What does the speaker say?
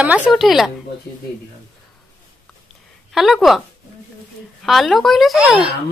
ମାସି ଉଠେଇଲା। ହ୍ୟାଲୋ କୁହ, ହ୍ୟାଲୋ କହିଲେ ସିନା।